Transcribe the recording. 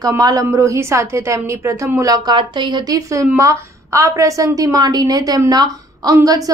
કમાલ અમરોહી સાથે તેમની પ્રથમ મુલાકાત થઈ હતી. ફિલ્મમાં આ પ્રસંગથી માંડીને તેમના અંગત.